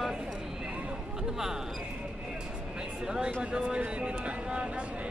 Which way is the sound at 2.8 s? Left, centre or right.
Right.